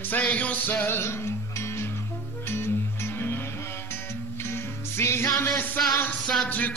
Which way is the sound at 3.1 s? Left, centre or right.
Left.